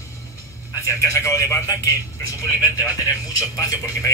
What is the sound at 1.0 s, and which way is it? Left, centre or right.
Speech, left.